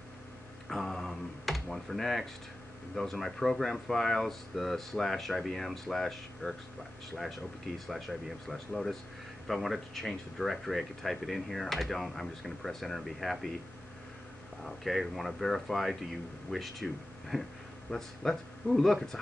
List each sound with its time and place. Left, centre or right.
0.7 s computer keyboard: centre
2.9 s speech: centre
14.6 s speech: centre